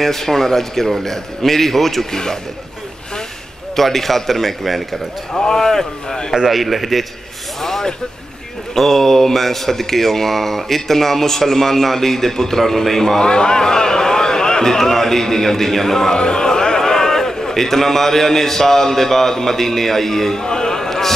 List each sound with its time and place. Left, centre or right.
0.0 s speech: centre
3.7 s speech: centre
5.3 s speech: left
5.6 s speech: centre
6.5 s a man's voice: centre
8.7 s speech: centre
13.2 s speech: left; by 16.1 s centre
16.1 s a man's voice: left
20.4 s a sound: left